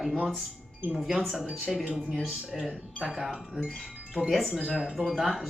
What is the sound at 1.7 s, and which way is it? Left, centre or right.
Speech, centre.